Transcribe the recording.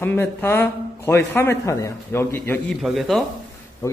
3m, 거의 4m네요. 여기 이 벽에서 여기.